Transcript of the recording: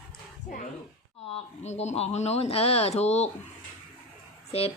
ออกวงกลมออกทางโน้น เออ ถูก เสร็จ